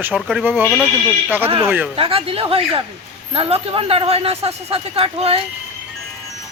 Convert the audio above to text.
সরকারিভাবে হবে না, কিন্তু টাকা দিলে হয়ে যাবে। টাকা দিলে হয়ে যাবে। না লক্ষ্মী ভাণ্ডার হয়, না স্বাস্থ্য সাথী কার্ড হয়।